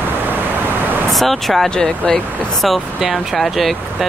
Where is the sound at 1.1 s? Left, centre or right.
Centre.